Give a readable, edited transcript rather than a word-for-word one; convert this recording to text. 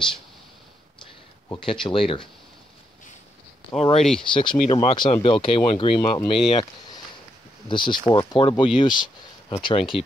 We'll catch you later. Alrighty, 6 meter Moxon Bill K1 Green Mountain Maniac. This is for portable use. I'll try and keep